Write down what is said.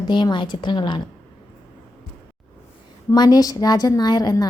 ശ്രദ്ധേയമായ ചിത്രങ്ങളാണ്. മനേഷ് രാജൻ നായർ എന്നാണ്.